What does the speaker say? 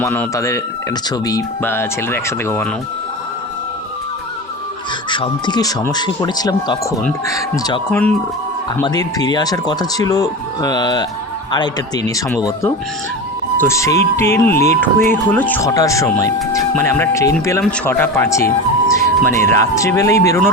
ঘুমানো, তাদের একটা ছবি, বা ছেলেরা একসাথে ঘুমানো। সবথেকে সমস্যায় পড়েছিলাম তখন, যখন আমাদের ফিরে আসার কথা ছিল 2:30টার ট্রেনে সম্ভবত। তো সেই ট্রেন লেট হয়ে হলো 6টার সময়, মানে আমরা ট্রেন পেলাম 6টা 5-এ, মানে রাত্রিবেলায় বেরোনোর।